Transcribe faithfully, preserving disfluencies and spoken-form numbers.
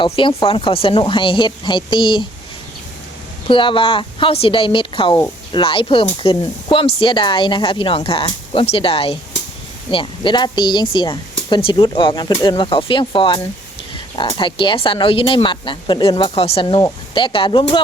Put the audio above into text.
ข้าวเฟียงฟอนข้าวสนุให้เฮ็ดให้ตี เพื่อว่าเฮาสิได้เม็ดข้าวหลายเพิ่มขึ้น ความเสียดายนะคะ พี่น้องค่ะ ความเสียดาย เนี่ย เวลาตีจังซี่น่ะเพิ่นสิหลุดออกนั่นเพิ่นเอิ้นว่าข้าวเฟียงฟอน อ่าถ้าแกะสันเอาอยู่ในมัดน่ะเพิ่นเอิ้นว่าข้าวสนุแต่ก็รวมๆ